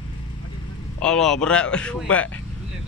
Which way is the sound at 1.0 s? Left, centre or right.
Centre.